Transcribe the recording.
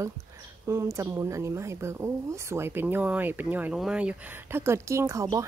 จะหมุนอันนี้มาให้เบิ่ง โอ้ สวยเป็นย้อย เป็นย้อยลงมาอยู่ ถ้าเกิดกิ่งเขาบ่